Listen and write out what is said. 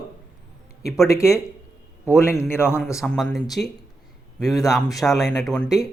ఇప్పటికే పోలింగ్ నిర్వహణకు సంబంధించి వివిధ అంశాలైనటువంటి.